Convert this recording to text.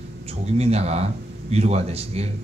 조금이나마 위로가 되시길.